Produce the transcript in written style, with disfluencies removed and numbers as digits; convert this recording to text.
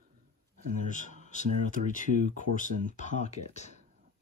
And there's Scenario 32, Korsun Pocket.